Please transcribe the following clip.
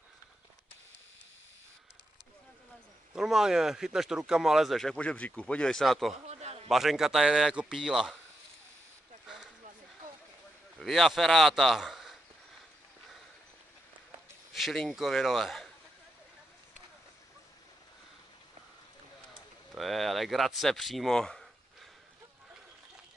Normálně, chytneš to rukama a lezeš, jak po žebříku, podívej se na to. Bařenka ta jede jako píla. Via Ferrata. V Šilinkově dole. To je legrace přímo.